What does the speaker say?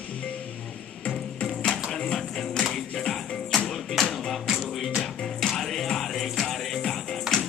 मटकन मटकन नहीं चढ़ा चोर की जनवा पर होई जा। आरे आरे कारे।